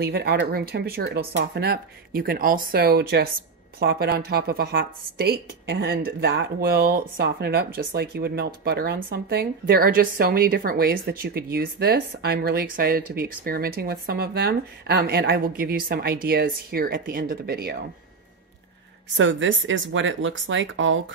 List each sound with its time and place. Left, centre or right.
0.0 s a woman's voice: right
19.1 s speech: right